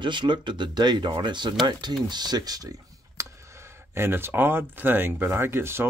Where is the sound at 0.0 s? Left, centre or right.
Right.